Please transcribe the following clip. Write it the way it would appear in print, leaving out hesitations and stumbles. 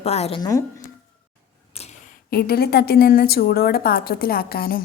ആയിരുന്നു. ഇഡ്ഡലി തട്ടിൽ നിന്ന് ചൂടോടെ പാത്രത്തിലാക്കാനും.